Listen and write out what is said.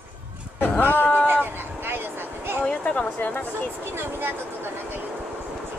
あガイドさんがね。もう言ったかもしれない。なんか嘘つきの港とかなんか言う。